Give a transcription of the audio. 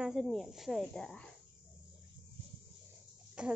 那是免费的啊。可。